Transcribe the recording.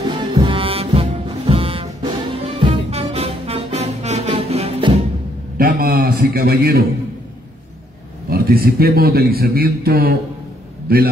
Damas y caballeros, participemos del izamiento de la